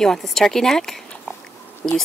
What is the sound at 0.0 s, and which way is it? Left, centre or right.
Speech, centre.